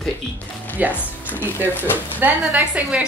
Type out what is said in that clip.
To eat. Yes, to eat their food. Then the next thing we